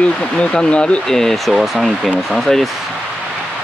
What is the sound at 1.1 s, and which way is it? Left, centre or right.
Speech, centre.